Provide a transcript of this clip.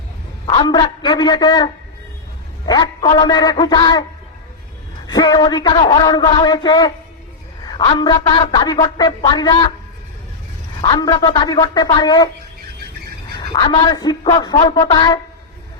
আমরা ক্যাবিনেটের এক কলমের একুচায় সে অধিকার হরণ করা হয়েছে, আমরা তার দাবি করতে পারি না। আমরা তো দাবি করতে পারি, আমার শিক্ষক স্বল্পতায়।